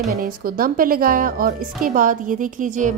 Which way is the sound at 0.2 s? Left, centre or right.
Right.